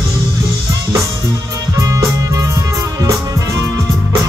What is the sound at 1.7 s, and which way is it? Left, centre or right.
Music, right.